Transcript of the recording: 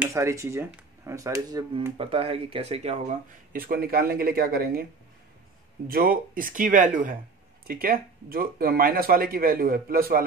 हमें सारी चीज़ें पता है कि कैसे क्या होगा। इसको निकालने के लिए क्या करेंगे, जो इसकी वैल्यू है, ठीक है, जो माइनस वाले की वैल्यू है प्लस वाले।